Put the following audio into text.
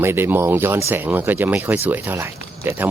ไม่ได้มองย้อนแสงมันก็จะไม่ค่อยสวยเท่าไหร่ แต่ถ้า